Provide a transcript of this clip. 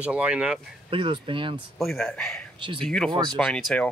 There's a line up. Look at those bands. Look at that. She's beautiful spiny tail.